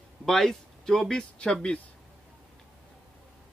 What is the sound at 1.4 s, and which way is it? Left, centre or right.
Speech, left.